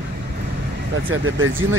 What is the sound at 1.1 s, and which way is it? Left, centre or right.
Speech, right.